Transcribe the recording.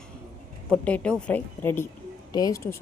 Potato fry ready. Taste.